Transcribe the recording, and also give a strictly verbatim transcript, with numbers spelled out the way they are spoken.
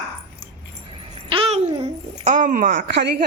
ও মা, খালি।